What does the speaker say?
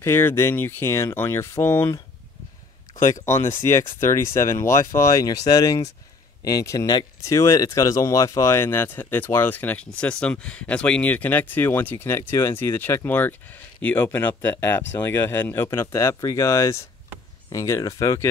Paired, then you can, on your phone, click on the CX37 Wi-Fi in your settings and connect to it. It's got its own Wi-Fi, and that's its wireless connection system. That's what you need to connect to. Once you connect to it and see the check mark, you open up the app. So let me go ahead and open up the app for you guys and get it to focus.